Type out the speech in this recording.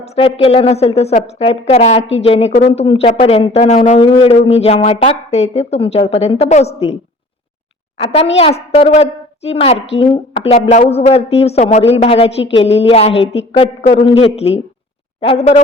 Subscribe केलं नसेल तर सबस्क्राईब करा की जेणेकरून तुमच्यापर्यंत नवनवीन व्हिडिओ मी जेव्हा टाकते ते तुमच्यापर्यंत पोहोचतील. आता मी अस्तरवरची मार्किंग आपल्या ब्लाऊजवरती समोरील भागाची केलेली आहे, ती कट करून घेतली. त्याचबरोबर.